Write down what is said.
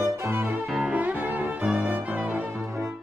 (no speech)